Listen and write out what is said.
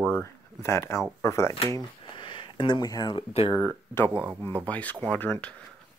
For that out or for that game. And then we have their double album, The Vice Quadrant.